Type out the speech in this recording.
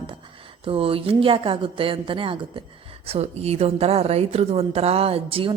ಅಂತ. ಸೊ ಹಿಂಗೆ ಯಾಕಾಗುತ್ತೆ ಅಂತಲೇ ಆಗುತ್ತೆ. ಸೊ ಇದೊಂಥರ ರೈತ್ರದ್ದು ಒಂಥರ ಜೀವನ.